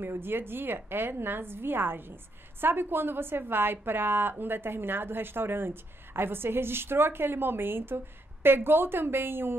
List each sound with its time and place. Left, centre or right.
0.0 s a woman's voice: right